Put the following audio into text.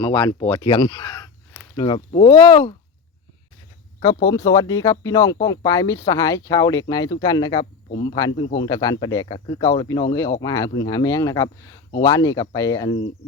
เมื่อวานปอเถียง นะครับโอ้ ครับผมสวัสดีครับพี่น้องป้องปลายมิตรสหายชาวเหล็กในทุกท่านนะครับ ผมพันพึ่งพงษ์ตะซานประแดกก็คือเก่าเลยพี่น้องเอ้ยออกมาหาพึ่งหาแมงนะครับเมื่อวานนี้ก็ไปอัน